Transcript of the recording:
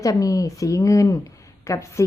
จะมีสีเงินกับสี